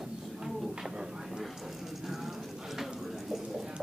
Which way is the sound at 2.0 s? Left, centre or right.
Centre.